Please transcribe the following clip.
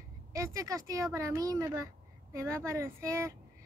Este castillo para mí me va a parecer.